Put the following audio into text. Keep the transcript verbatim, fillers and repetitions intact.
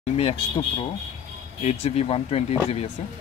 Realme X two Pro eight GB one twenty eight GB আছে।